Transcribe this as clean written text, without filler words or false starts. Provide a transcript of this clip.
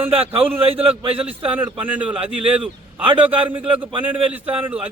కౌలు రైతులకు పైసలు ఇస్తా అన్నాడు 12,000, అది లేదు. ఆటో కార్మికులకు 12,000 ఇస్తా అన్నాడు.